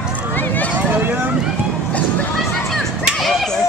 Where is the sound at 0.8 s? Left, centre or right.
Right.